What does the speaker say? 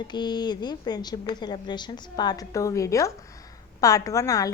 ఇది Friendship Day celebrations part 2 video. Part 1.